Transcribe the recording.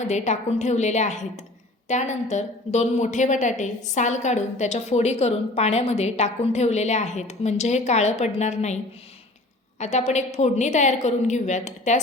मध्ये टाकून ठेवलेले आहेत. त्यानंतर 2 मोठे बटाटे साल काढून त्याच्या फोडी करून पाण्यामध्ये टाकून ठेवलेले आहेत, म्हणजे हे काळं पडणार नाही. आता आपण एक फोडणी तयार करून घेऊयात. त्या